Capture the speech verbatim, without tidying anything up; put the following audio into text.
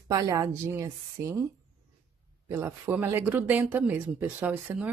Espalhadinha assim, pela forma, ela é grudenta mesmo, pessoal, isso é normal.